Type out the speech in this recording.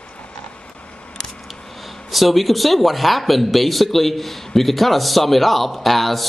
So we could say what happened, basically, we could kind of sum it up as